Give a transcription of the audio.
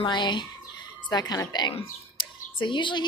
I? It's that kind of thing. So usually